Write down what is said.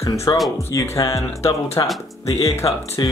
Controls. You can double tap the earcup to